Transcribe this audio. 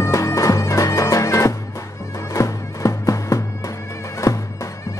(no speech)